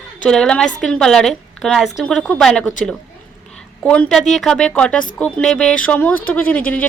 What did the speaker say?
চলে গেলাম আইসক্রিম পার্লারে, কারণ আইসক্রিম করে খুব বায়না করছিল। কোনটা দিয়ে খাবে, কটা স্কুপ নেবে, সমস্ত কিছু নিজে নিজে।